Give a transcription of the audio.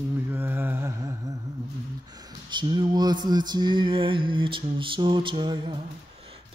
远，是我自己愿意承受这样。